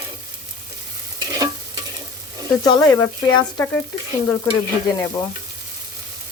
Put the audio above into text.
তো চলো এবার পেঁয়াজটাকে একটু সুন্দর করে ভেজে নেব।